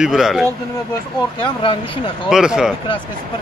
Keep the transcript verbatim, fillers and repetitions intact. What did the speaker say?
Vibrali. Oldi nima bo'lsa, orqa ham rangi shunaqa. Bir xil. Kraskasi bir.